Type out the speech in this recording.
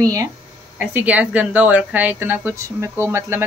नहीं है, ऐसी गैस गंदा हो रखा है इतना कुछ मेरे को, मतलब मैं।